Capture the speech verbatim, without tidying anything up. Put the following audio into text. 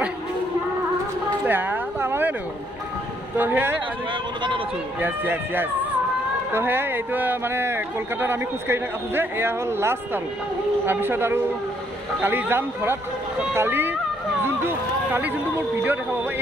বেয়া তামামে দেখোন। তো সেয়াই। Yes yes yes. তো সেয়াই, এইটো মানে কলকাতাত আমি খোজকাঢ়ি আছোঁ যে, এয়া হ'ল লাষ্ট আৰু তাৰপিছত আৰু কালি যাম ঘৰত। কালি যোনটো কালি যোনটো মোৰ ভিডিঅ' দেখা পাব।